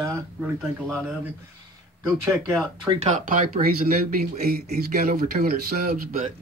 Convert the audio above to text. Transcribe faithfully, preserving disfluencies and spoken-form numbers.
Really think a lot of him. Go check out Treetop Piper. He's a newbie. He, he's got over two hundred subs, but